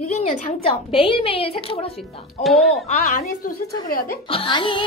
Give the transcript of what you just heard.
유기견 장점. 매일매일 세척을 할 수 있다. 아, 안에 또 세척을 해야 돼? 아니.